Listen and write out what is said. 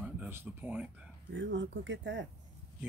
That's the point. Well, I'll go get that.